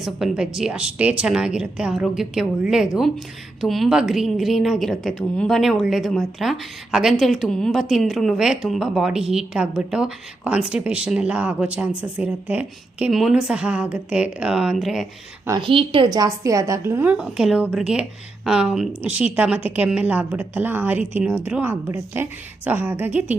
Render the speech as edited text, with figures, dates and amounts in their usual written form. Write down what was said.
ಸೊಪ್ಪಿನ ಬಜ್ಜಿ ಅಷ್ಟೇ ಚೆನ್ನಾಗಿರುತ್ತೆ, ಆರೋಗ್ಯಕ್ಕೆ ಒಳ್ಳೆಯದು. ತುಂಬ ಗ್ರೀನ್ ಗ್ರೀನ್ ಆಗಿರುತ್ತೆ, ತುಂಬಾ ಒಳ್ಳೆಯದು ಮಾತ್ರ. ಹಾಗಂತೇಳಿ ತುಂಬ ತಿಂದ್ರೂ ತುಂಬ ಬಾಡಿ ಹೀಟ್ ಆಗಿಬಿಟ್ಟು ಕಾನ್ಸ್ಟಿಪೇಷನ್ ಎಲ್ಲ ಆಗೋ ಚಾನ್ಸಸ್ ಇರುತ್ತೆ. ಕೆಮ್ಮೂ ಸಹ ಆಗುತ್ತೆ. ಅಂದರೆ ಹೀಟ್ ಜಾಸ್ತಿ ಆದಾಗ್ಲೂ ಕೆಲವೊಬ್ರಿಗೆ ಶೀತ ಮತ್ತು ಕೆಮ್ಮೆಲ್ಲ ಆಗ್ಬಿಡುತ್ತಲ್ಲ, ಆ ರೀತಿನಾದರೂ ಆಗ್ಬಿಡುತ್ತೆ. ಸೊ ಹಾಗಾಗಿ.